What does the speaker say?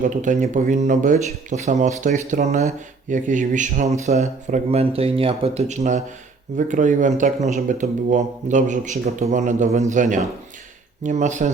Tutaj nie powinno być. To samo z tej strony, jakieś wiszące fragmenty i nieapetyczne. Wykroiłem tak, no, żeby to było dobrze przygotowane do wędzenia. Nie ma sensu.